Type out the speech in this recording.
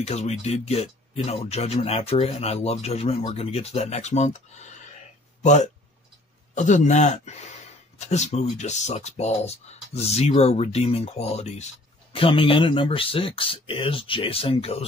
Because we did get, you know, Judgment after it, and I love Judgment, and we're going to get to that next month. But other than that, this movie just sucks balls. Zero redeeming qualities. Coming in at number 6 is Jason Goes